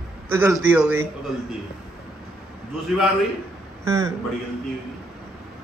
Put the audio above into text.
तो गलती हो गई। तो गलती हुई। दूसरी बार हुई तो बड़ी गलती हुई।